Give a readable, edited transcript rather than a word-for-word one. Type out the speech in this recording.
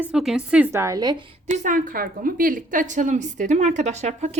Bugün sizlerle düzen kargomu birlikte açalım istedim. Arkadaşlar, paket